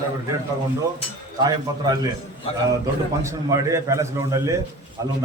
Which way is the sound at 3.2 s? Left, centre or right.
Centre.